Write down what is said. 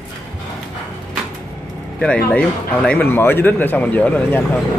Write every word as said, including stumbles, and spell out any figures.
Cái này nãy hồi nãy mình mở dưới đít rồi xong mình dỡ là nó nhanh hơn.